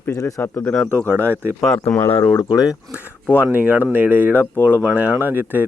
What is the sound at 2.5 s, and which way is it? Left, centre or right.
Speech, centre.